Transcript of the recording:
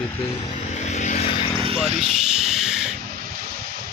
बारिश।